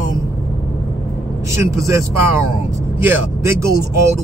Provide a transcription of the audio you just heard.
Shouldn't possess firearms. Yeah, that goes all the